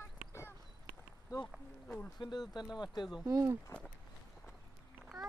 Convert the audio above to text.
ഉൾഫിന്റെ തന്നെ മറ്റേതും.